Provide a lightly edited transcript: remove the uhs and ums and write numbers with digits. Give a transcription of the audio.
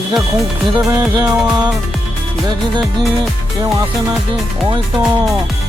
খুব খিদে পেয়েছে আমার। দেখি দেখি কেউ আসে নাকি। ওই তো।